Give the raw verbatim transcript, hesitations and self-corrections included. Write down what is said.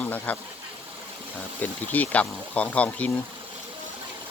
นะครับ อ่าเป็นพิธีกรรมของท้องถิ่น